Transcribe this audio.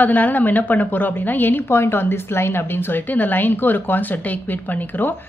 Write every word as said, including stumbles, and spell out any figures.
அதனால நம்ம என்ன பண்ண போகிறோம் அப்படின்னா, any point on this line அப்படின்னு சொல்லிட்டு இந்த லைனுக்கு ஒரு கான்ஸ்டன்ட்டை ஈக்குவேட் பண்ணிக்கிறோம்.